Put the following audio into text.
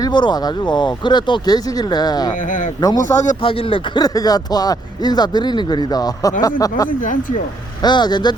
일보러 와가지고 그래 또 계시길래 너무 싸게 파길래 그래가 또 인사드리는 거니다. 맛은 괜찮지요? 예, 괜찮.